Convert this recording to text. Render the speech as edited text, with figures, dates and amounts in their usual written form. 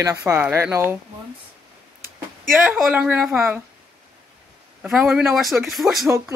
Rain a fall right now. Months. Yeah, how long rain a fall? If I want me not wash no, get wash no clothes.